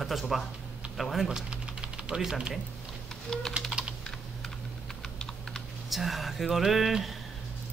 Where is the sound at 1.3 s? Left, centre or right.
Centre.